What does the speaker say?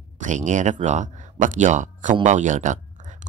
Thầy nghe rất rõ, bắt dò không bao giờ trật.